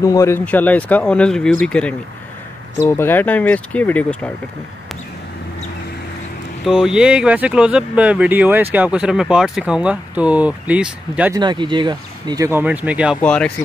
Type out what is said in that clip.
दूंगा और इंशाल्लाह इसका ऑनेस्ट रिव्यू भी करेंगे। तो बगैर टाइम वेस्ट किए वीडियो को स्टार्ट करते हैं। तो ये एक वैसे close up video है, इसके आपको सिर्फ मैं पार्ट्स सिखाऊंगा, तो प्लीज़ जज ना कीजिएगा नीचे कमेंट्स में कि आपको RX के।